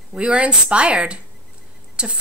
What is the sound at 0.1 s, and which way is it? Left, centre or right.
A woman's voice, right.